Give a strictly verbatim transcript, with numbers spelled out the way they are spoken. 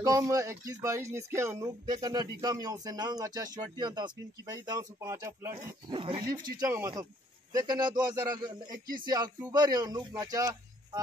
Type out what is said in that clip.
कम इक्कीस बाईस निस्के अनुक देखना डिकम यों से ना अच्छा शर्टियां तस्मीन की भाई दां सु पांचा फ्लड रिलीफ चीचा मतलब देखना दो हज़ार इक्कीस अक्टूबर या नुक नाचा।